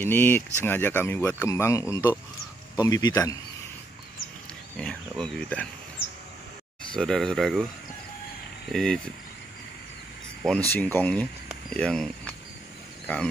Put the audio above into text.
Ini sengaja kami buat kembang untuk pembibitan. Ya, pembibitan. Saudara-saudaraku, ini pohon singkongnya yang kami.